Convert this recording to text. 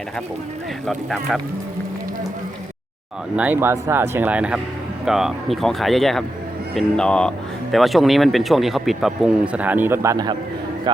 นะครับผมรอติดตามครับ ไนท์บาซ่าเชียงรายนะครับ ก็มีของขายเยอะแยะครับ เป็นแต่ว่าช่วงนี้มันเป็นช่วงที่เขาปิดปรับปรุงสถานีรถบัสนะครับ ก็